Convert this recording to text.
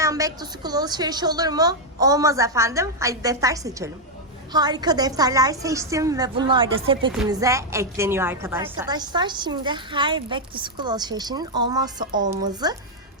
Back to school alışverişi olur mu? Olmaz efendim. Haydi defter seçelim. Harika defterler seçtim ve bunlar da sepetimize ekleniyor arkadaşlar. Arkadaşlar, şimdi her back to school alışverişinin olmazsa olmazı.